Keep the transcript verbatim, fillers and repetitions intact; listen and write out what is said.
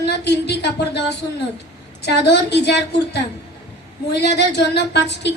তিনটি কাপড় দেওয়া সুন্নত: চাদর, ইজার, কুর্তা। মহিলাদের জন্য পাঁচটি।